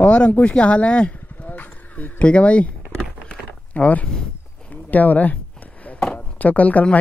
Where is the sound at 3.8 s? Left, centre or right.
Left.